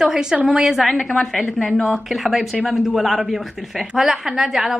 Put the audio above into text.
وهي الشغلة مميزة عندنا كمان في عيلتنا، انه كل حبايب شيماء من دول عربية مختلفة. وهلا حنادي على.